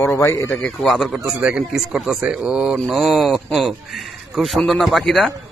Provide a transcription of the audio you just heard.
বড় ভাই এটাকে খুব আদর করতেছে, দেখেন কিস করতেছে। ও নো, খুব সুন্দর না পাখিটা?